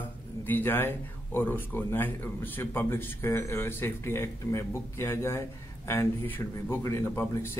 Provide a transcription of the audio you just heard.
दी जाए और उसको public safety act में बुक किया जाए and he should be booked in a public।